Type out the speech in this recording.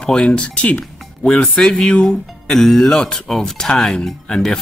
PowerPoint tip will save you a lot of time and effort.